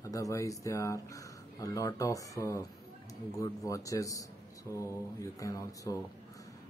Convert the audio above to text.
Otherwise there are a lot of good watches, so you can also